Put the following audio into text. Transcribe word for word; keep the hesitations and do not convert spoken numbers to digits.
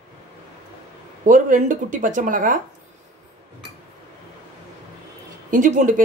ஒரு ரெண்டு குட்டி பச்சை மிளகா, இஞ்சி பூண்டு.